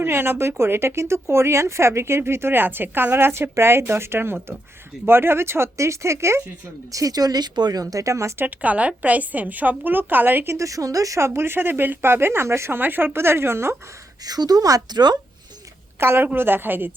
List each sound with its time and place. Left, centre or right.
0.0 s speech: right
6.9 s a woman's voice: right
8.4 s a woman's voice: right
10.5 s a woman's voice: right
11.2 s speech: right
12.8 s speech: right
14.3 s speech: right
16.0 s speech: right